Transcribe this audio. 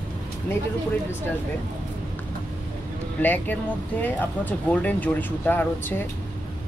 নেটের উপরে ড্রেসটা আসবে। ব্ল্যাকের মধ্যে আপনার হচ্ছে গোল্ডেন জরি সুতা আর হচ্ছে।